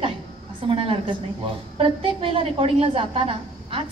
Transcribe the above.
आहे असं म्हणायला हरकत नाही. प्रत्येक वेळेला रेकॉर्डिंगला जाताना आज.